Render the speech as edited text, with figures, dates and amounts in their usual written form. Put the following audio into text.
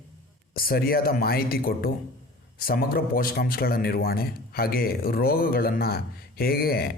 ಸರಿಯಾದ ಮಾಹಿತಿ ಕೊಟ್ಟು ಸಮಗ್ರ ಪೋಷಕಾಂಶಗಳ ನಿರ್ವಹಣೆ ಹಾಗೆ ರೋಗಗಳನ್ನು ಹೇಗೆ.